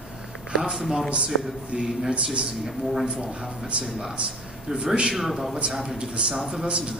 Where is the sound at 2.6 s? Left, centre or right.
Centre.